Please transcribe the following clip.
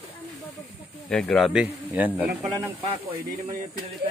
Eh, grabe. Yan. Walang pala ng pako, eh, di naman yung pinalitan.